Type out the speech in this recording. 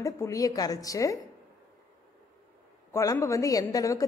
புளியை கரைச்சி குழம்பு வந்து எந்த அளவுக்கு